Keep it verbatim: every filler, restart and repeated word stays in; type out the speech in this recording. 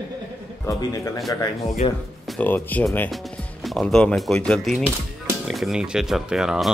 तो अभी निकलने का टाइम हो गया, तो चलें। ऑल्दो हमें कोई जल्दी नहीं, लेकिन नीचे चलते हैं आराम।